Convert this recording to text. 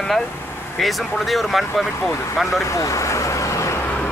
பேசும் பொழுதே ஒரு மண் பெர்மிட் போகுது, மண் லொரி போகுது.